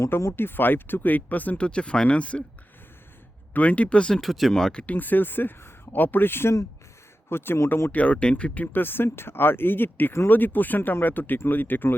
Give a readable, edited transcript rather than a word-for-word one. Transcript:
মোটামুটি 5 থেকে 8% হচ্ছে ফাইন্যান্সে, 20% হচ্ছে মার্কেটিং সেলসে, অপারেশন হচ্ছে মোটামুটি আরও 10-15%। আর এই যে টেকনোলজি পোর্শনটা, আমরা এত টেকনোলজি টেকনোলজি।